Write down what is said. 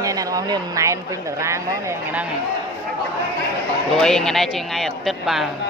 អ្នកទាំងអស់គ្នាណែនពេញតារាងហ្មងនេះថ្ងៃហ្នឹង ព្រោះអីថ្ងៃនេះជាថ្ងៃអាទិត្យបាទ។